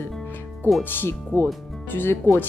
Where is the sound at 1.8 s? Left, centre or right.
Left.